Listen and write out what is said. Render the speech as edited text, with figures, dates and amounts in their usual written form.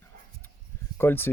Кальцій.